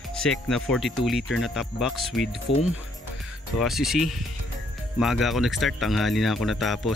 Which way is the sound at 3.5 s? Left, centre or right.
Centre.